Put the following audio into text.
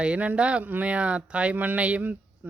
ஏனெண்டா உண்மையாக தாய் மண்ணையும்.